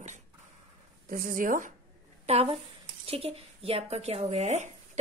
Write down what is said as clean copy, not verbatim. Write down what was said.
This is your tower, ठीक है। ये आपका क्या हो गया है?